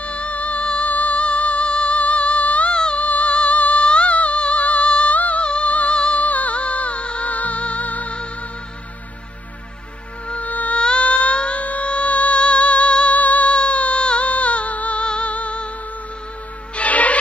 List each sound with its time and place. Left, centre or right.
0.0 s music: left
2.7 s music: left
3.0 s music: left
10.2 s music: left
10.8 s music: left
16.7 s music: left